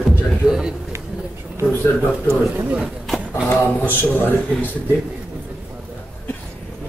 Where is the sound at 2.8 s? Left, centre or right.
Centre.